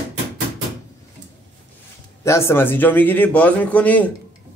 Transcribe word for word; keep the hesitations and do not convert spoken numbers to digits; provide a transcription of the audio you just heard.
دستم از اینجا می‌گیری، باز می‌کنی.